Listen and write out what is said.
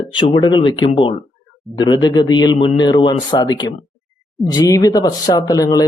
ചുവടുകൾ വയ്ക്കുമ്പോൾ ദ്രുതഗതിയിൽ മുന്നേറുവാൻ സാധിക്കും. ജീവിത പശ്ചാത്തലങ്ങളെ